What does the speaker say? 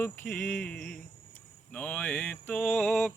কি নয় তো।